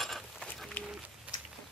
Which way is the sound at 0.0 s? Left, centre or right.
Centre.